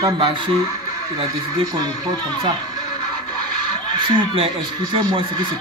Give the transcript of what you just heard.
Pas marcher, il a décidé qu'on le porte comme ça. S'il vous plaît, expliquez-moi ce qui se